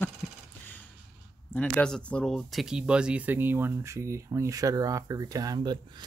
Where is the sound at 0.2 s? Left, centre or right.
Left.